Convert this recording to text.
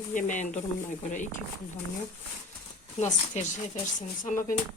Yemeğin durumuna göre iki kullanıyorum. Nasıl tercih ederseniz. Ama ben